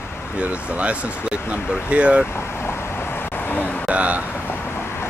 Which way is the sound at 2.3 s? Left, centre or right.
Left.